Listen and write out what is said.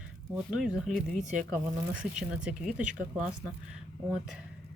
От, ну і взагалі дивіться, яка вона насичена, ця квіточка класна. От.